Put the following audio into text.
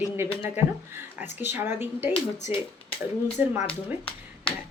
নেবেন না কেন, আজকে সারাদিনটাই হচ্ছে রুনসের মাধ্যমে।